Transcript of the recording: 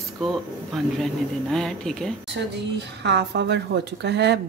इसको बंद रहने देना है, ठीक है। अच्छा जी, हाफ आवर हो चुका है।